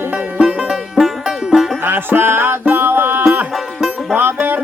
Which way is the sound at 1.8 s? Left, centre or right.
Right.